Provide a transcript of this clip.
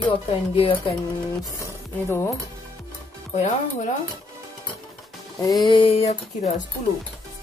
Dia akan ni tu. Wait ah, wait ah. Eh, aku kira 10.